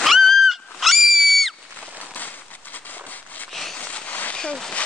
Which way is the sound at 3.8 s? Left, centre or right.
Left.